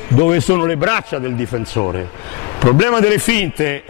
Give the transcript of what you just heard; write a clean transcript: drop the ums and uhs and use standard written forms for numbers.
Dove sono le braccia del difensore. Il problema delle finte.